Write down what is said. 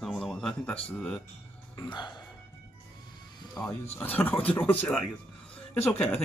I think that's the eyes. I don't know what to say that is. It's okay. I think.